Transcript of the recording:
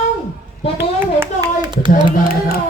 งปรบมือให้ผมหน่อย ประชาสัมพันธ์นะครับ